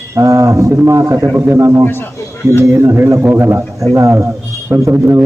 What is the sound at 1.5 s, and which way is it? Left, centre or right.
Speech, right.